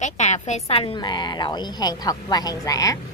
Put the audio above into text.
Cái cà phê xanh mà loại hàng thật và hàng giả.